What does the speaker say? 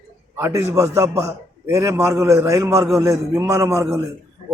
RTC bus తప్ప వేరే మార్గం లేదు, రైలు మార్గం లేదు, విమాన మార్గం లేదు.